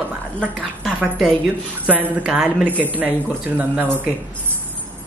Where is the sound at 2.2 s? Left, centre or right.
Centre.